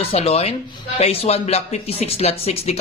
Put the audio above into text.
Salon, Phase 1, Block 56, Lot 6,